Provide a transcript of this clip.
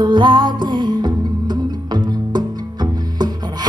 Lightning.